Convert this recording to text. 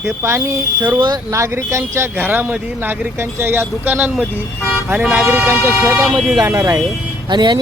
हे पाणी सर्व नागरिकांच्या घरामध्ये, नागरिकांच्या या दुकानांमध्ये आणि नागरिकांच्या शेतामध्ये जाणार आहे आणि यांनी.